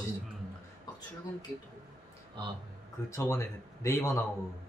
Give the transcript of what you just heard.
막 출근길도. 아, 그 저번에 그 네이버 나우.